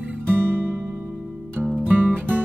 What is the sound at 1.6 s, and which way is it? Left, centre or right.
Music, right.